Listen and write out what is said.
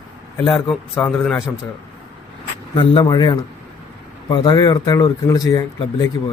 എല്ലാവർക്കും സ്വാതന്ത്ര്യദിനാശംസകൾ. നല്ല മഴയാണ്. പതാക ഉയർത്താനുള്ള ഒരുക്കങ്ങൾ ചെയ്യാൻ ക്ലബിലേക്ക് പോയി.